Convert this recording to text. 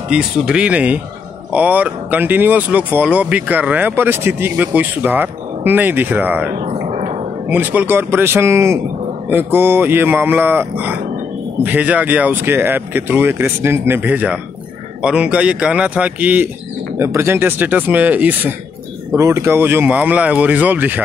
की सुधरी नहीं और कंटिन्यूअस लोग फॉलोअप भी कर रहे हैं, पर स्थिति में कोई सुधार नहीं दिख रहा है। म्युनिसिपल कॉरपोरेशन को ये मामला भेजा गया, उसके ऐप के थ्रू एक रेसिडेंट ने भेजा और उनका ये कहना था कि प्रेजेंट स्टेटस में इस रोड का वो जो मामला है वो रिजॉल्व दिखा।